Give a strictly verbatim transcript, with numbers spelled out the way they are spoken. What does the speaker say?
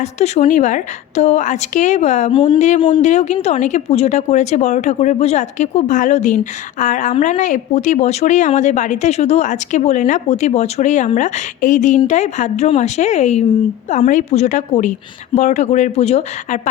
আজ তো শনিবার, তো আজকে মন্দিরে মন্দিরেও কিন্তু অনেকে পুজোটা করেছে, বড় ঠাকুরের পুজো। আজকে খুব ভালো দিন। আর আমরা না প্রতি বছরেই আমাদের বাড়িতে, শুধু আজকে বলে না, প্রতি বছরেই আমরা এই দিনটায় ভাদ্র মাসে এই আমরা এই পুজোটা করি, বড় ঠাকুরের পুজো। আর।